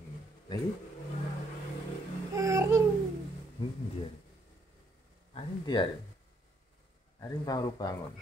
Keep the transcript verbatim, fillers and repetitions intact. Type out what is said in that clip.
Lagi? Arin. Hmm, dia. Arin dia Arin. Arin baru bangun.